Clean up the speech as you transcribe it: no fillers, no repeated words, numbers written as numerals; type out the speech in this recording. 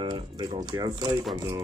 de confianza y cuando